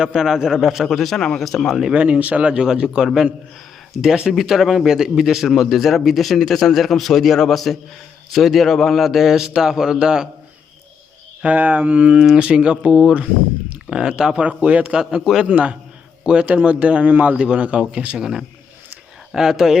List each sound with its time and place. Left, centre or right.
0.0 s a man's voice: centre
1.1 s speech: centre
1.4 s speech: centre
1.9 s a man's voice: right
11.4 s speech: right
14.9 s a man's voice: centre
15.4 s speech: right
17.1 s a man's voice: right
17.3 s speech: centre
18.2 s a man's voice: centre